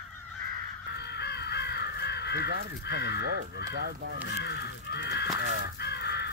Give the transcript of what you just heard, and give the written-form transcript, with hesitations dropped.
They gotta be coming low. They dive bomb.